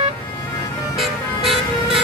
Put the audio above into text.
(no speech)